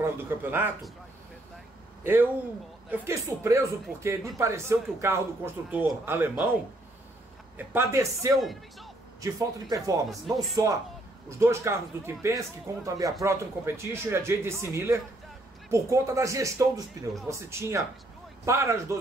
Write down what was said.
Prova do campeonato, eu fiquei surpreso porque me pareceu que o carro do construtor alemão padeceu de falta de performance. Não só os dois carros do Team Penske, como também a Proton Competition e a JDC Miller, por conta da gestão dos pneus. Você tinha, para as 12